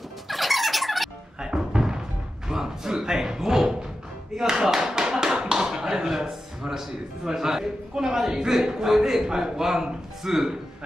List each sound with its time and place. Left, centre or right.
0.3 s music: centre
1.4 s music: centre
2.4 s a sound: centre
4.4 s tap: centre
5.8 s a man's voice: centre